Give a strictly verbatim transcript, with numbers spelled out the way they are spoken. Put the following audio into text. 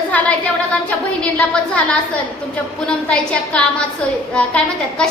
झालाय तेवढाच आमच्या बहिणींना पण झाला असेल. तुमच्या पूनमताईच्या कामाचं अं, काय म्हणतात.